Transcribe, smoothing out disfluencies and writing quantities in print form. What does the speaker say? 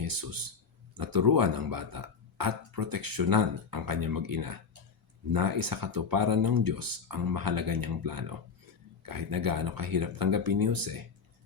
Jesus na turuan ang bata at proteksyonan ang kanyang mag-ina. Naisakatuparan ng Diyos ang mahalaga niyang plano. Kahit na gaano kahirap tanggapin ni Jose.